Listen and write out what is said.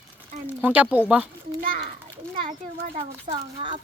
อัน ของเจ้าปลูกบ่ น่าชื่อว่าตาบอกสองเขาเอา